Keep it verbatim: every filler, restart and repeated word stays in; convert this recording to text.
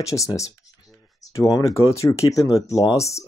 Righteousness. Do I want to go through keeping the laws?